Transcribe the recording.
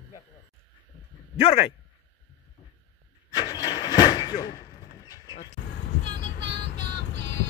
Дергай! Все.